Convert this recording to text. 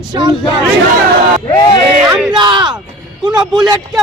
আমরা কোনো বুলেটকে।